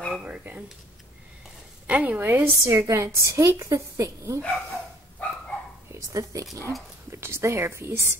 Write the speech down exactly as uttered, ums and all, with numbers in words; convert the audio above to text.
Over again. Anyways, so you're gonna take the thingy. Here's the thingy, which is the hairpiece.